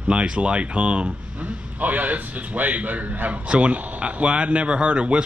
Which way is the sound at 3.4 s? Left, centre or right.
Right.